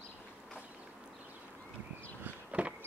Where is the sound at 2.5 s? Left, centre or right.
Right.